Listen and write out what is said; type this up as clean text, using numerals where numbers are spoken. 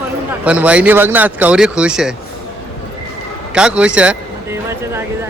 पण वहिनी बघ ना, आज कवरी खुश आहे. का खुश आहे? देवाच्या जागी.